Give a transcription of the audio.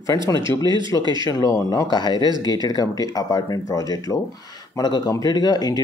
Friends, మన Jubilee hills లొకేషన్లో ఉన్న ఒక high-rise gated community apartment ప్రాజెక్ట్లో మనకు కంప్లీట్గా ఇంటీరియర్.